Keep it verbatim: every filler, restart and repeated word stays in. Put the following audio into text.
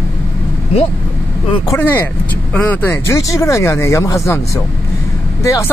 もう、うん、これね、うんとね、じゅういちじぐらいにはね、止むはずなんですよ。で、朝